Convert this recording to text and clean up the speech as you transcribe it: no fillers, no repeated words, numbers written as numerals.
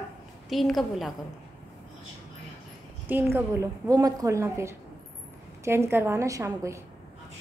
3 का बोला करो, 3 का बोलो, वो मत खोलना, फिर चेंज करवाना शाम को ही।